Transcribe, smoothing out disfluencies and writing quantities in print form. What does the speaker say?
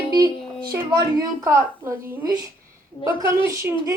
Bir şey var, yön kartlarıymış. Bakalım şimdi.